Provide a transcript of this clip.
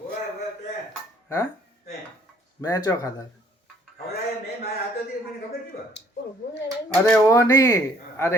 હા, મેં ચો ખાધા? અરે ઓ નહીં, અરે.